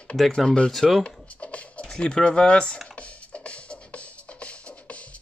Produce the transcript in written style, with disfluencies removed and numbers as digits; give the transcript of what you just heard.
Deck number 2. Flip reverse.